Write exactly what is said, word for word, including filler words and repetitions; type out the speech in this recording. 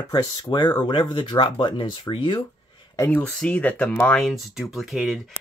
Press square or whatever the drop button is for you, and you'll see that the mines duplicated.